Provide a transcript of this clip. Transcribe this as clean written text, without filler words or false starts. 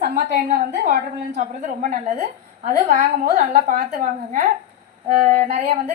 Summer டைமில் வந்து watermelon சாப்பிட்றது ரொம்ப நல்லது. அது வாங்கும் போது நல்லா பார்த்து வாங்குங்க. நிறையா வந்து.